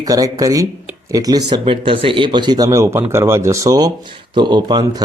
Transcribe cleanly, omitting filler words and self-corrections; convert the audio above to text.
Correct કરી એટલી જ સબમિટ થશે. એ પછી તમે ઓપન કરવા જશો તો ઓપન.